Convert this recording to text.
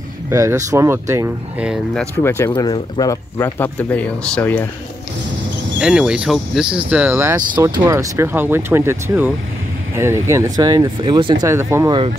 But just one more thing, and that's pretty much it. We're gonna wrap up the video. So yeah. Anyways, hope this is the last store tour of Spirit Halloween 22. And again, it was inside the former